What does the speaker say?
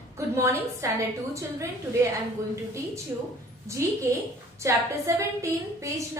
Good morning, Standard 2 children. Today I am going to teach you GK chapter 17, page